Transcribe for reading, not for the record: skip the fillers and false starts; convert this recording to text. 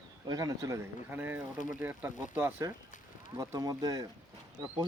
ওইখানে চলে যায়। ওইখানে অটোমেটিক একটা গর্ত আছে, গর্তের মধ্যে।